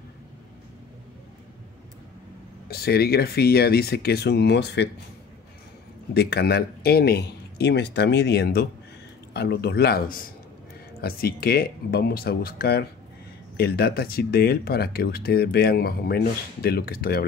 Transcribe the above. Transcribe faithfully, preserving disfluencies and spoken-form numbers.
Serigrafía dice que es un MOSFET de canal N y me está midiendo a los dos lados. Así que vamos a buscar el datasheet de él para que ustedes vean más o menos de lo que estoy hablando.